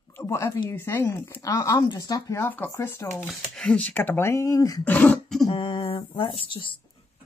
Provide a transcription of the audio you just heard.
Whatever you think. I'm just happy I've got crystals. She got a bling. Let's just.